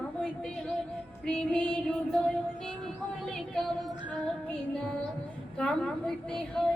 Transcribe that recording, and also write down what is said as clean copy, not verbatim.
হইতে হয় প্রেমের উদয়, প্রেম হলে কাম থাকে না, কাম হইতে হয়।